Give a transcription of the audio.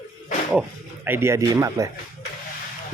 โอ้ไอเดียดีมากเลย